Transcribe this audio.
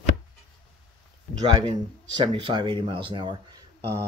Driving 75, 80 miles an hour.